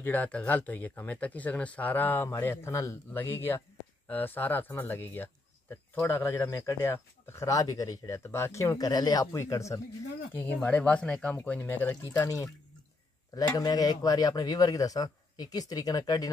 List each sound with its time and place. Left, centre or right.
0.0 s a man's voice: left
7.4 s speech: left
8.1 s speech: left
9.4 s speech: left
10.3 s speech: left
11.6 s a man's voice: left
12.2 s speech: left
13.3 s speech: left